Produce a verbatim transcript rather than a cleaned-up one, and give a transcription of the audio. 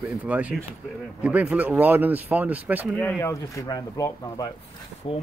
Bit of information. Useless bit of information. You've been for a little ride on this finest specimen? Yeah, yeah, I've just been round the block, done about four.